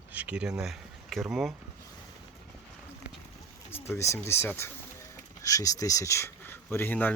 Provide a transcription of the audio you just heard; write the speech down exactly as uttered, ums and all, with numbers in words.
Шкіряне кермо. сто вісімдесят шість тисяч оригінального.